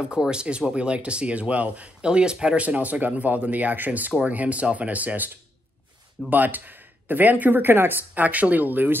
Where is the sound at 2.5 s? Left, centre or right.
Right.